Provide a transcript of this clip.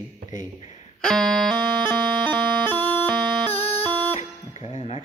E. Okay, and